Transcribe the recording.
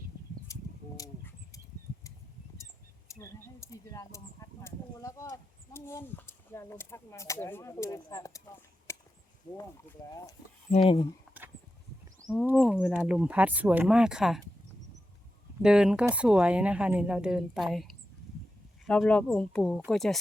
สวยนะคะ FC เวลาลมพัดมา ปูแล้วก็น้ำเงิน เวลาลมพัดมาสวยมากเลยค่ะ ม่วงถูกแล้ว นี่ โอ้ เวลาลมพัดสวยมากค่ะ เดินก็สวยนะคะ นี่เราเดินไป รอบๆองค์ปู่ก็จะ